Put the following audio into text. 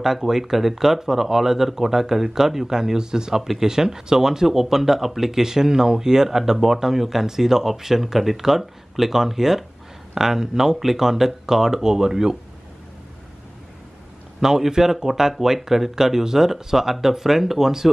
Kotak White credit card. For all other Kotak credit card, you can use this application. So once you open the application, now here at the bottom you can see the option credit card. Click on here and now click on the card overview. Now if you are a Kotak White credit card user, so at the front once you